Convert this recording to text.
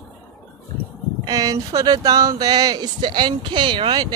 And further down there is the NK, right?